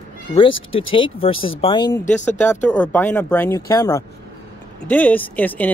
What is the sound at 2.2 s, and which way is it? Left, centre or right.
Speech, centre.